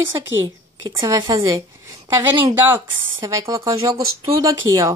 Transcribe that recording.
Isso aqui, o que que você vai fazer? Tá vendo em Docs? Você vai colocar os jogos tudo aqui, ó.